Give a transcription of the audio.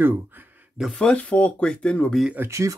The first four questions will be achieved.